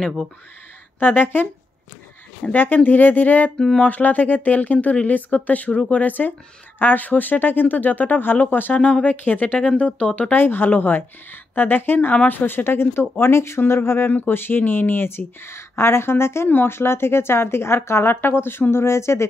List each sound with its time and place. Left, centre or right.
0.9 s speech: left
2.5 s speech: left
3.5 s speech: centre
3.9 s speech: left
8.8 s speech: centre
10.3 s speech: left